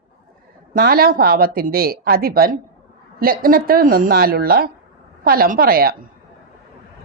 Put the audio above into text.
നാലാം ഭാവത്തിന്റെ അധിപൻ ലഗ്നത്തിൽ നിന്നാലുള്ള ഫലം പറയാം.